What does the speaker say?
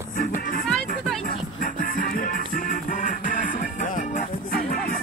Знает, куда идти.